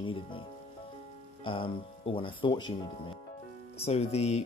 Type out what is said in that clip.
Needed me, or when I thought she needed me. So the